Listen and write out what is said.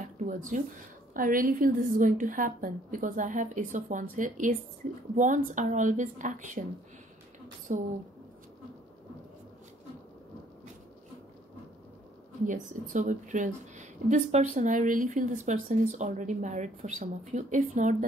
Towards you. I really feel this is going to happen because I have Ace of Wands here. Ace Wands are always action. So yes, it's over betrayals. This person, I really feel this person is already married for some of you. If not, then